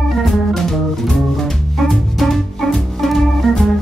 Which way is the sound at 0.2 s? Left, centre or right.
Centre.